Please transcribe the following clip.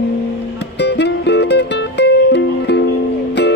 (no speech)